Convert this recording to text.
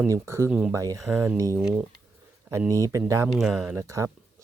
นิ้วครึ่งใบ 5 นิ้ว อันนี้เป็นด้ามงานะครับ